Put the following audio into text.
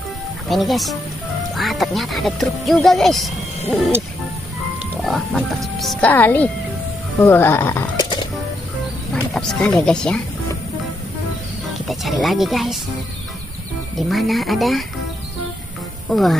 Apa ini guys? Wah, ternyata ada truk juga guys. Wah, mantap sekali. Wah, mantap sekali ya guys ya. Kita cari lagi guys. Di mana ada? Wah.